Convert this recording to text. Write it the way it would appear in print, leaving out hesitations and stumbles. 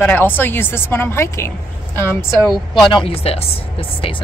But I also use this when I'm hiking. Well, I don't use this. This stays